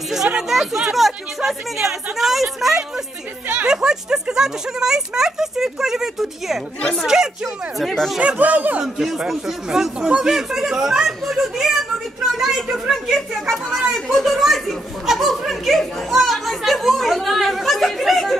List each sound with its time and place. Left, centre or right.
0.3 s speech: centre
3.4 s speech: right
3.7 s speech: centre
7.8 s speech: centre
8.2 s speech: right
8.8 s speech: centre